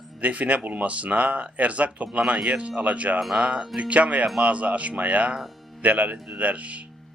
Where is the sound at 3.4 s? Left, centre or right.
Right.